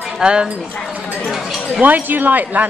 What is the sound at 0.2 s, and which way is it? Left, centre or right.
Speech, centre.